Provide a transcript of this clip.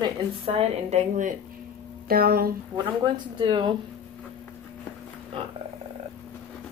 It inside and dangle it down. What I'm going to do,